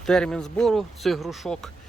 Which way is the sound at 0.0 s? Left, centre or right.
Centre.